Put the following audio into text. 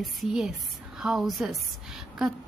S houses का।